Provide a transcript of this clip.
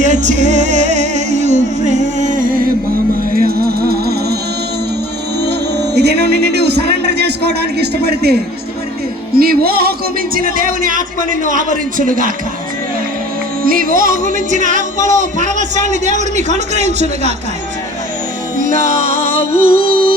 చేయు ప్రేమమయా. ఇది నిన్ను నువ్వు సరెండర్ చేసుకోవడానికి ఇష్టపడితే నీ ఊహకు మించిన దేవుని ఆత్మ నిన్ను ఆవరించునుగాక. నీ ఊహకు మించిన ఆత్మలో పరవశాన్ని దేవుడు నీకు అనుగ్రహించునుగాక. నా.